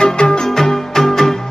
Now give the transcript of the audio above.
(no speech)